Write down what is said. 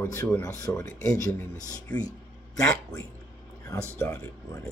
To and I saw the engine in the street that way. I started running.